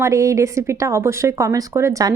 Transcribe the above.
আমার এই রেসিপিটা অবশ্যই কমেন্টস করে জানিয়ে।